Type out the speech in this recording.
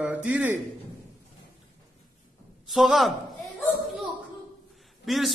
Deyirik. Soğan. Luk. Bir.